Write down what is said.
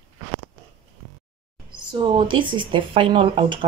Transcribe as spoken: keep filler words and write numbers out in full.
So this is the final outcome.